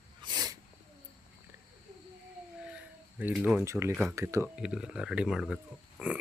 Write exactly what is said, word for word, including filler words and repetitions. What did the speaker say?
ಇಲ್ಲೂ ಒಂಚೂರು ಲೀಕ್ ಆಗ್ತಿತ್ತು, ಇದು ಎಲ್ಲ ರೆಡಿ ಮಾಡಬೇಕು.